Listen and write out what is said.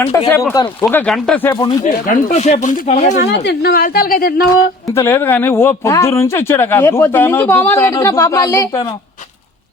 గంట సేపు, ఒక గంట సేపు నుంచి తలకాయ తింటున్నాడు. తింటున్నావు, వాళ్ళ తలకాయ తింటున్నావు. ఇంత లేదు కానీ ఓ పొద్దు నుంచి వచ్చాడు అక్క. ఏ పొద్దు నుంచి దూకుతాను, దూకుతాను, బొమ్మలు పెడుతున్నావు పాప మళ్ళీ. దూకుతాను.